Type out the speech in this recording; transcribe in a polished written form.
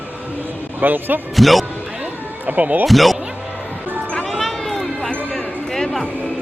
맛없어? 아니. 아빠 먹어? 깡망 먹으면 맛있게. 대박.